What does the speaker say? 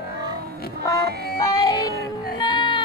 Patay na!